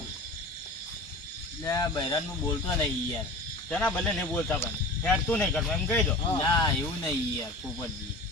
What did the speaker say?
એટલે આ બૈરાન હું બોલતો નહીં યાર. તેના ભલે નહીં બોલતા, પણ હેડતું નહીં ઘરમાં એમ કહી દો. ના, એવું નહીં યાર પોપટજી.